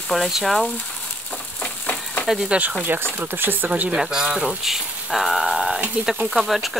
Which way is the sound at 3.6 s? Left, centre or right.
Right.